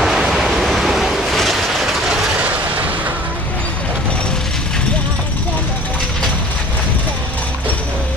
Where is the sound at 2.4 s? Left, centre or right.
Right.